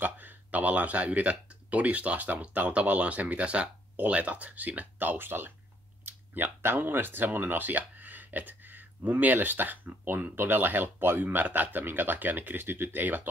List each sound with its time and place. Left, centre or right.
0.0 s speech: right